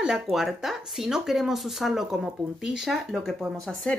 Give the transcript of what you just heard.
La cuarta, si no queremos usarlo como puntilla, lo que podemos hacer